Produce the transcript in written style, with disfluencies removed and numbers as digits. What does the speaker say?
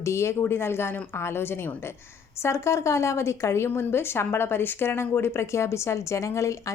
DA കൂടി നൽകാനും ആലോചനയുണ്ട്. സർക്കാർ കാലാവധി കഴിയും മുൻപ് ശമ്പള പരിഷ്കരണം കൂടി പ്രഖ്യാപിച്ചാൽ ജനങ്ങളിൽ